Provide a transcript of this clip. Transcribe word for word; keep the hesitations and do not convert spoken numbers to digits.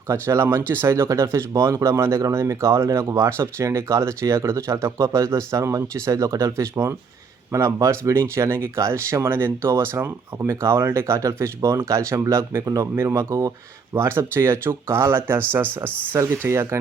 చాలా మంచి సైజులో కటల్ ఫిష్ బోన్ కూడా మన దగ్గర ఉన్నది. మీకు కావాలంటే నాకు వాట్సాప్ చేయండి, కాల్ అయితే చేయకూడదు. చాలా తక్కువ ప్రైస్లో ఇస్తాను. మంచి సైజులో కటల్ ఫిష్ బోన్. మన బర్డ్స్ బ్రీడింగ్ చేయడానికి కాల్షియం అనేది ఎంతో అవసరం. ఒక మీకు కావాలంటే cattle fish bone, calcium block మీకు మీరు మాకు వాట్సాప్ చేయొచ్చు. కాల్ అయితే అస్స అస్సలకి చేయకండి.